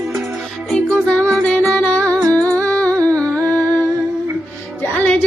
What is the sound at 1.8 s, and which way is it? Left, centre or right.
Music, left.